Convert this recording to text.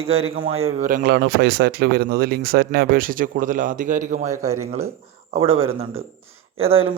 ആധികാരികമായ വിവരങ്ങളാണ് ഫ്ലൈസാറ്റിൽ വരുന്നത്. ലിങ്ക്സാറ്റിനെ അപേക്ഷിച്ച് കൂടുതൽ ആധികാരികമായ കാര്യങ്ങൾ അവിടെ വരുന്നുണ്ട്. ഏതായാലും.